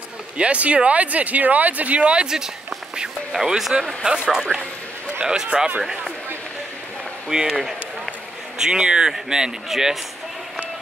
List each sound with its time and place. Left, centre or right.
0.4 s speech: right
2.2 s a man's voice: centre
4.0 s speech: right
5.2 s a man's voice: centre
7.2 s run: centre
8.5 s a man's voice: centre